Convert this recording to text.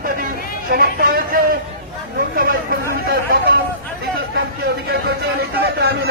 সমাপ্ত হয়েছে। নৌকা বাইচ প্রতিযোগিতায় প্রথম, দ্বিতীয় স্থানকে অধিকার করেছেন। ইতিমধ্যে আমি।